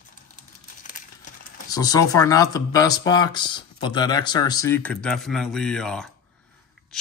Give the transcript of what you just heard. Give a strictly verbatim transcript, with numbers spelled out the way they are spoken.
So, so far, not the best box, but that X R C could definitely uh,